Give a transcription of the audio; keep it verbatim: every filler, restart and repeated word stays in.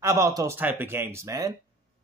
about those type of games, man.